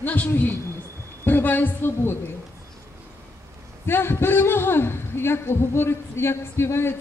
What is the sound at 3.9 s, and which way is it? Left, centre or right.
Speech, left.